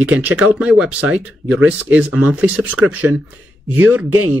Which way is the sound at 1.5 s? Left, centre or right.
Centre.